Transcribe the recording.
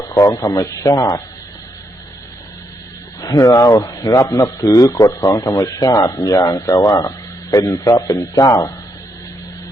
ของธรรมชาติ เรารับนับถือกฎของธรรมชาติอย่างกับว่าเป็นพระเป็นเจ้า